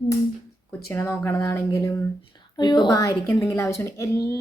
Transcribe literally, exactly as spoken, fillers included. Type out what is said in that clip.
കൊച്ചിനെ നോക്കണതാണെങ്കിലും ഇപ്പൊ ഭാര്യയ്ക്ക് എന്തെങ്കിലും ആവശ്യമുണ്ടെങ്കിൽ.